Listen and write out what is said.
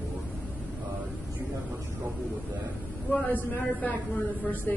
Did you have much trouble with that? Well, as a matter of fact, one of the first things